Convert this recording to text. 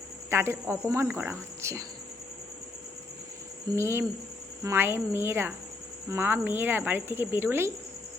তাদের অপমান করা হচ্ছে। মা মেয়েরা বাড়ি থেকে বেরোলেই।